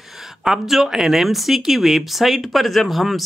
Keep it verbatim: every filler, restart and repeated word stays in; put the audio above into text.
अब जो N M C की वेबसाइट पर जब हम।